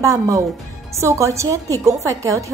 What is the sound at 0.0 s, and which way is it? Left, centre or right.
A woman's voice, right.